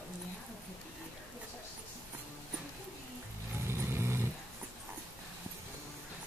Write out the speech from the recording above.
When you have a picky eater, it can be.